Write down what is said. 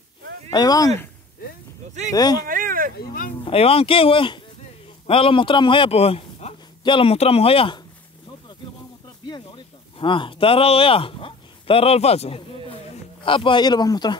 Ahí van. Los cinco van ahí, ve. Ahí van, ¿qué, güey? Ya lo mostramos allá, pues. Ya lo mostramos allá. No, pero aquí lo vamos a mostrar bien ahorita. Ah, está errado ya. Está errado el falso. Ah, pues ahí lo vamos a mostrar.